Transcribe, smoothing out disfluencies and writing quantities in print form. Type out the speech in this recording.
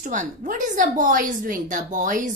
One. What is the boy is doing? The boy is